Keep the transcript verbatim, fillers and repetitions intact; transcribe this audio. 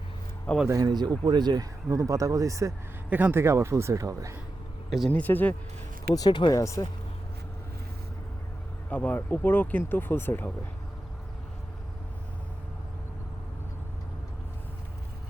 আবার দেখেন এই যে উপরে যে নতুন পাতা গজাইছে, এখান থেকে আবার ফুল সেট হবে। এই যে নিচে যে ফুল সেট হয়ে আছে, আবার উপরেও কিন্তু ফুল সেট হবে।